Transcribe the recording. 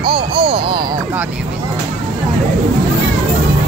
Oh, god damn it. Alright.